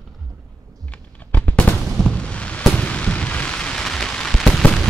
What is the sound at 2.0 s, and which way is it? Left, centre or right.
Fireworks, centre.